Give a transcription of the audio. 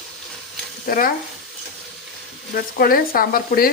ಈ ಥರ ಬೆರೆಸ್ಕೊಳ್ಳಿ ಸಾಂಬಾರು ಪುಡಿ.